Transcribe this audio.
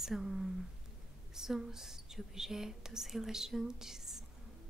São sons de objetos relaxantes.